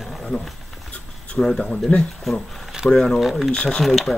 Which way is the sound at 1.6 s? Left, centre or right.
Left.